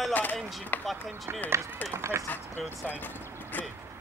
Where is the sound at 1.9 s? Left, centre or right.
Right.